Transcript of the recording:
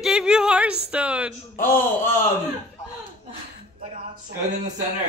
Gave you Hearthstone. Oh, Going in the center.